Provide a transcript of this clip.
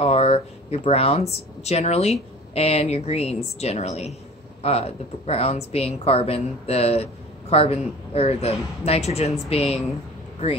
Are your browns generally and your greens generally. The browns being carbon, the carbon or the nitrogens being green.